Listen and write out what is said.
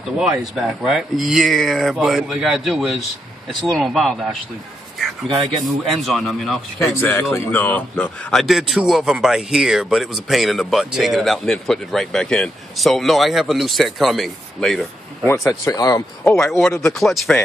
The wires back, right? Yeah, but what we gotta do is, it's a little involved actually. We gotta get new ends on them, you know. 'Cause you can't use the old ones, you know? No. I did two of them by here, but it was a pain in the butt taking it out and then putting it right back in. So, no, I have a new set coming later. Once I, oh, I ordered the clutch fan.